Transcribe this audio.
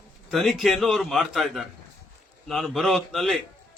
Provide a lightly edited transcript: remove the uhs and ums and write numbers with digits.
ತನಿಖೆಯನ್ನು ಅವರು ಮಾಡ್ತಾ ಇದ್ದಾರೆ. ನಾನು ಬರೋ ಹೊತ್ತಿನಲ್ಲಿ.